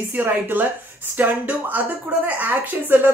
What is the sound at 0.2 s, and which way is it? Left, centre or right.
Speech, right.